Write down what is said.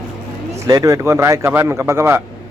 Slate పెట్టుకొని రాయి కబాన్ కబా కబా.